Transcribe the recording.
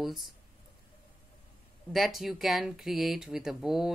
That you can create with a bowl.